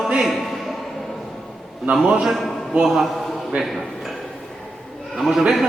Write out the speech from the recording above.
Родині, вона може Бога вигнати. Вона може вигнати.